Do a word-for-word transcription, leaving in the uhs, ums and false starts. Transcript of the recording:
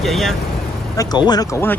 Chị nha. Nó cũ thì nó cũ thôi.